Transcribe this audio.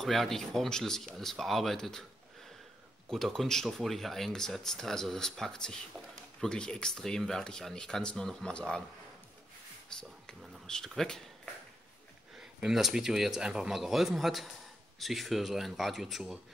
Hochwertig, formschlüssig, alles verarbeitet. Guter Kunststoff wurde hier eingesetzt. Also das packt sich wirklich extrem wertig an. Ich kann es nur noch mal sagen. So, gehen wir noch ein Stück weg. Wem das Video jetzt einfach mal geholfen hat, sich für so ein Radio zu